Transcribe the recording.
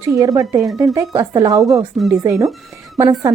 Year బడ్ ఏంటంటే కాస్త లావుగా వస్తుంది డిజైను. మనం.